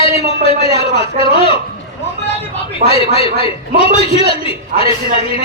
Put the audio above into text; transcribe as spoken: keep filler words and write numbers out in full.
आणि मुंबईमध्ये आलो भास्कर भाऊ. मुंबई आली बापी. बाहेर बाहेर बाहेर. मुंबईची लागली. अरे, शी लागली.